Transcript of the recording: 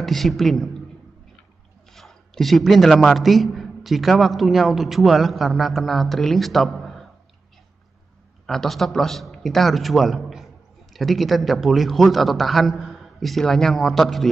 Disiplin. Disiplin dalam arti jika waktunya untuk jual karena kena trailing stop atau stop loss, kita harus jual. Jadi kita tidak boleh hold atau tahan, istilahnya ngotot gitu.